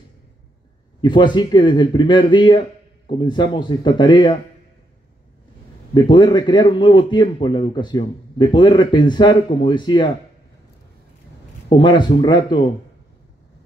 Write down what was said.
Y fue así que desde el primer día comenzamos esta tarea de poder recrear un nuevo tiempo en la educación, de poder repensar, como decía Omar hace un rato,